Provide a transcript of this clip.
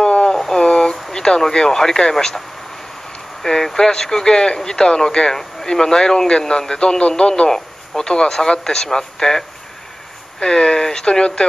ギターの弦を張り替えました。クラシックギターの弦、今ナイロン弦なんでどんどんどんどん音が下がってしまって、人によって